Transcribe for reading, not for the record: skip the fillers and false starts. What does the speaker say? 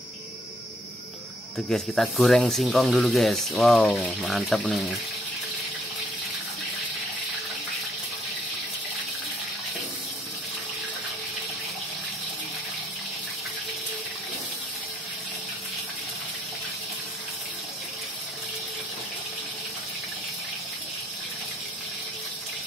Tuh guys, kita goreng singkong dulu guys. Wow, mantap nih.